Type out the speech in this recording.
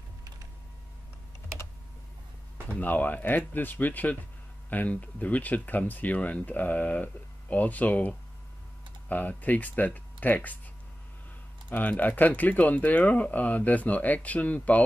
And now I add this widget, and the widget comes here and also takes that text. And I can click on there. There's no action.